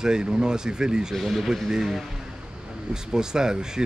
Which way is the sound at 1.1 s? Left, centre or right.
Centre.